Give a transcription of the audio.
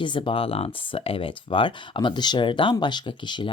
İkizi bağlantısı evet var ama dışarıdan başka kişiler.